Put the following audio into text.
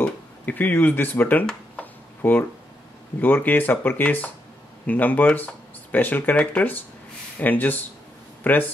If you use this button for lowercase, uppercase, numbers, special characters, and just press.